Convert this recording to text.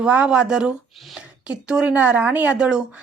ವಿವಾಹವಾದರು. ಕಿತ್ತೂರಿನ ರಾಣಿಯಾದಳು.